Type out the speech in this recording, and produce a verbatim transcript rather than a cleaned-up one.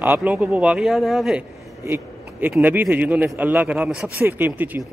आप लोगों को वो वाक़या याद है? एक एक नबी थे जिन्होंने अल्लाह के राह में सबसे कीमती चीज़।